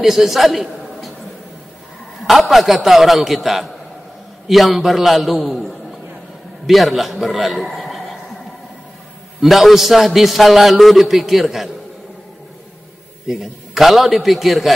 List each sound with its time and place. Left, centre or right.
0.0 s a man's voice: centre
2.2 s a man's voice: centre
9.4 s a man's voice: centre
13.3 s a man's voice: centre